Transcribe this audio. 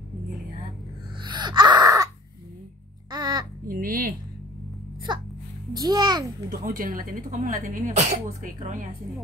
Ini lihat. Ini. Ini. Jen. Udah kamu jangan ngeliatin itu, kamu ngeliatin ini fokus ke ikronya sini.